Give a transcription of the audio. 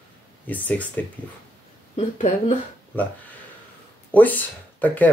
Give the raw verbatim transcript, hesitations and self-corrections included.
Із цих степів. Напевно. Да. Ось таке.